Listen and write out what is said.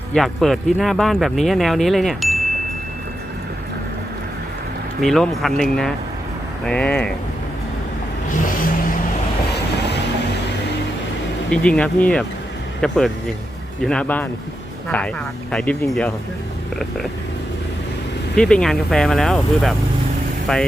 อยากเปิดที่หน้าบ้านแบบนี้แนวนี้เลยเนี่ย มีร่มคันหนึ่งนะ นี่ จริง ๆ นะพี่แบบจะเปิดจริงๆอยู่หน้าบ้าน ขาย น่ารัก ขายดิฟอย่างเดียว พี่ไปงานกาแฟมาแล้วคือแบบ ไป